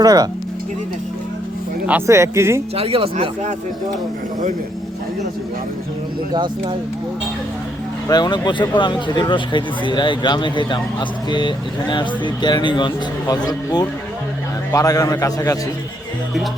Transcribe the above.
টাকা আছে 1 কেজি। প্রায় অনেক বছর পর আমি খেজুর রস খাইতেছি। এরা এই গ্রামে খাইতাম, আজকে এখানে আসছি কেরানীগঞ্জ হজরতপুর পাড়া গ্রামের কাছাকাছি। 30।